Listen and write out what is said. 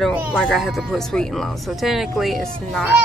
Like I have to put Sweet'N Low. So technically it's not.